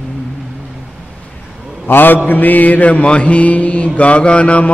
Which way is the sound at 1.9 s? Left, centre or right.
Left.